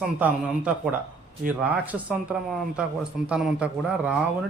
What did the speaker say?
సంతానం అంతా కూడా, ఈ రాక్షస సంతానం అంతా కూడా రావణుడి.